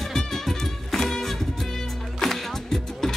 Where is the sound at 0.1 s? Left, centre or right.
Centre.